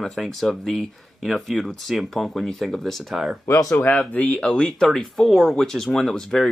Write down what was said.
Of thinks of the, you know, feud with CM Punk when you think of this attire. We also have the Elite 34, which is one that was very,